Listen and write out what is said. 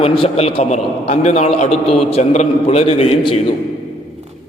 വൻഷക്കൽ Khmer, അന്ത്യനാൾ അടുത്തു, ചന്ദ്രൻ പിളരുകയും ചെയ്തു.